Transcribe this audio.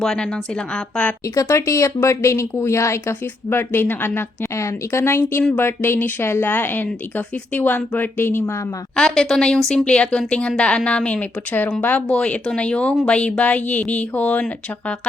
Buwanan lang silang apat. Ika-30th birthday ni Kuya, ika-5th birthday ng anak niya, and ika-19th birthday ni Sheila, and ika-51st birthday ni Mama. At ito na yung simple at kunting handaan namin. May putserong baboy, ito na yung bayi-bayi, bihon, at saka